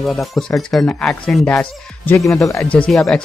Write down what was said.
के बाद आपको सर्च करना है एक्सेंट डैश, जो कि मतलब जैसे ही आप।